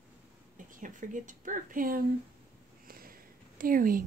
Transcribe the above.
I can't forget to burp him. There we